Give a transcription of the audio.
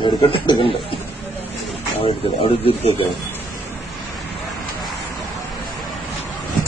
എടുക്കട്ടെ, എടുക്കണ്ട, അവിടെ എടുത്തേക്കാം.